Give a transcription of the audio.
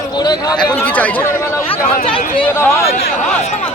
এখন কি চাইছেন? এখন চাইছি।